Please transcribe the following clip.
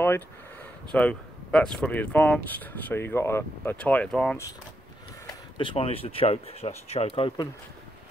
So that's fully advanced, so you've got a tight advanced. This one is the choke, so that's the choke open.